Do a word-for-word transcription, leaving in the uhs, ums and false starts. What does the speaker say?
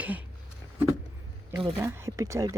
이렇게 여기다 햇빛 잘.